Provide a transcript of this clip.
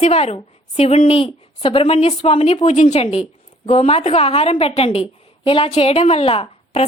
వారు శివుణ్ణి, సుబ్రహ్మణ్య స్వామిని పూజించండి. గోమాతకు ఆహారం పెట్టండి. ఇలా చేయడం వల్ల.